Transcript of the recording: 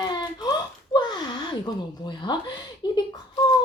헉, 와, 이건 뭐야? 입이 커.